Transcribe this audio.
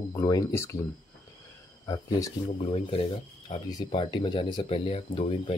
Glowing skin, आपकी skin को glowing करेगा। आप किसी पार्टी में जाने से पहले आप 2 दिन पहले।